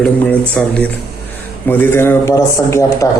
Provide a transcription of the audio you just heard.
मिळत चाललीत. मध्ये त्यानं बराचसा गॅप टाकला.